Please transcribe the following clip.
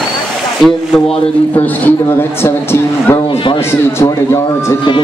In the water, the first heat of event 17, girls varsity 200 yards individual.